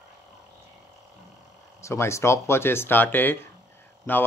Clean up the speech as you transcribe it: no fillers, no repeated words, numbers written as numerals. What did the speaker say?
So my stopwatch has started. Now